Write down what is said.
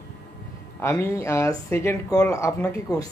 আমি second call আপনাকে করছি।